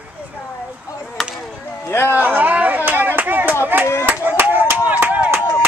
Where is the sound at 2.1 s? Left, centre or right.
Right.